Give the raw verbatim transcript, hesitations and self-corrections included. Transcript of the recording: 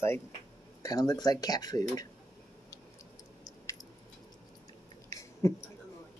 Like, kind of looks like cat food.